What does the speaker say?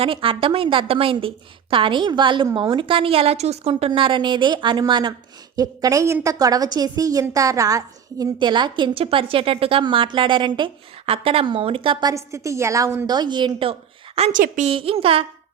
కానీ అర్థమైంది, కానీ వాళ్ళు మౌనికాని ఎలా చూసుకుంటున్నారనేదే అనుమానం. ఇక్కడే ఇంత గొడవ చేసి ఇంతలా కించపరిచేటట్టుగా మాట్లాడారంటే అక్కడ మౌనిక పరిస్థితి ఎలా ఉందో ఏంటో అని చెప్పి ఇంకా.